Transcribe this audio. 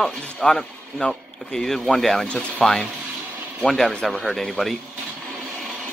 Just on him. No. Okay, you did one damage. That's fine. One damage never hurt anybody.